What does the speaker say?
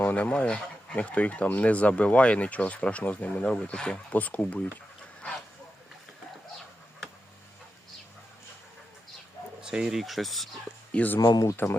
Немає. Ніхто їх там не забиває, нічого страшного з ними не робить, таке поскубують. Цей рік щось із мамутами.